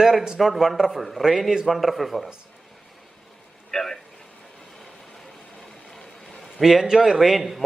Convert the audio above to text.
There it's not wonderful. Rain is wonderful for us. Correct. We enjoy rain.